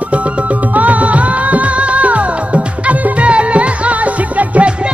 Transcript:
(no speech)